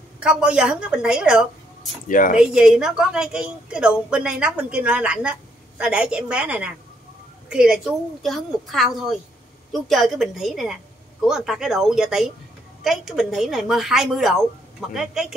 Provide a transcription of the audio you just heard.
Không bao giờ hứng cái bình thủy được. Dạ. Bị gì nó có cái đồ bên đây nóng bên kia nó lạnh đó. Ta để cho em bé này nè, khi là chú hứng một thao thôi, chú chơi cái bình thủy này nè của người ta cái độ giờ tỷ cái bình thủy này mà 20 độ mà cái.